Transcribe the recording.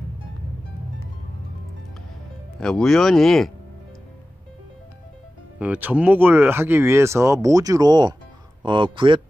우연히 접목을 하기 위해서 모주로